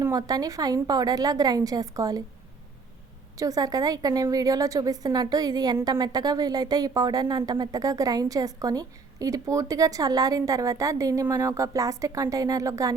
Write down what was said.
మొత్తాన్ని ఫైన్ పౌడర్లా గ్రైండ్ చేసుకోవాలి. చూసారు కదా, ఇక్కడ నేను వీడియోలో చూపిస్తున్నట్టు ఇది ఎంత మెత్తగా వీలైతే ఈ పౌడర్ని అంత మెత్తగా గ్రైండ్ చేసుకొని ఇది పూర్తిగా చల్లారిన తర్వాత దీన్ని మనం ఒక ప్లాస్టిక్ కంటైనర్లో కానీ